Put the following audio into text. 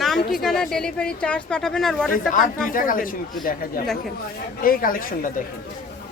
নাম, ঠিকানা, delivery charge পাঠাবেন আর অর্ডারটা কনফার্ম করবেন। কালেকশন একটু দেখা যায়। দেখেন। এই কালেকশনটা দেখেন।